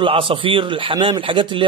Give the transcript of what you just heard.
العصافير، الحمام، الحاجات اللي.